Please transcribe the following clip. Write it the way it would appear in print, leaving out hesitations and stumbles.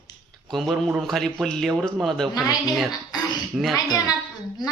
कंबर मोडून खाली पडल्यावरच मला दवाखान्यात नाही न्यात. ध्यानात.